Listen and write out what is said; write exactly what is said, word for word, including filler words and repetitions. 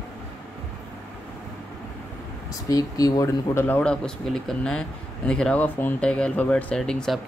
Speak keyboard input allowed, आपको इस पर क्लिक करना है। दिख रहा होगा phone tag alphabet settings आपकी।